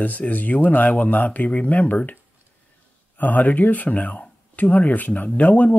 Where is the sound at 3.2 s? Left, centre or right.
Left.